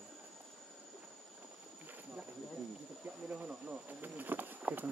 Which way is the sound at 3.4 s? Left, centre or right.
Right.